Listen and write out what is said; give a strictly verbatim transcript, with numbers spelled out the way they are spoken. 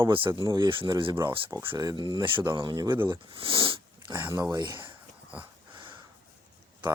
Робиться, ну, я ще не розібрався поки що. Нещодавно мені видали новий.